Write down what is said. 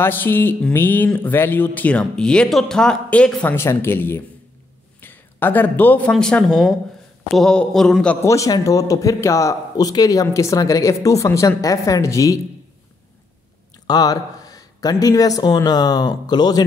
Cauchy mean value theorem, ये तो था एक फंक्शन के लिए। अगर दो फंक्शन हो तो और उनका कोशेंट हो तो फिर क्या उसके लिए हम किस तरह करेंगे। If two function f and g are continuous on close।